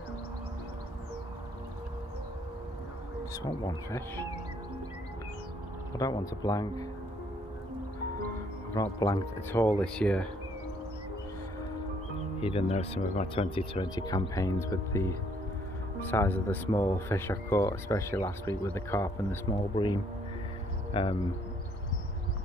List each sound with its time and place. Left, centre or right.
3.4 s speech: centre
5.9 s speech: centre
8.7 s speech: centre
12.4 s speech: left